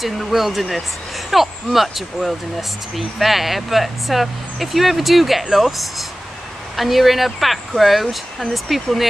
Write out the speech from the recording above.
In the wilderness. Not much of a wilderness, to be fair, but if you ever do get lost and you're in a back road and there's people near.